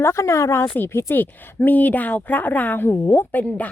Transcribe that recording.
ลัคนาราศีพิจิก มีดาวพระราหูเป็นด